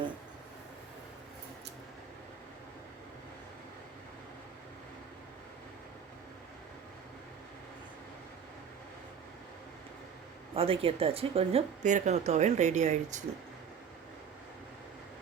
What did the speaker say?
வதக்கி எடுத்தாச்சு. கொஞ்சம் பீர்க்கங்காய் துவையல் ரெடி ஆயிடுச்சு.